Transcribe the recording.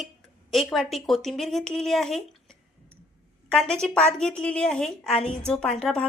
एक वाटी कोथिंबीर घेतलेली आहे, कांद्याची पात घेतलेली आहे आणि जो पांढरा भाग.